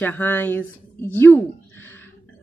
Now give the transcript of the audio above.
Your hands, you.